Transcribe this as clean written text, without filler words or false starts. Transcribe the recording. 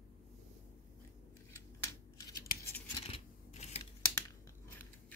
(no speech)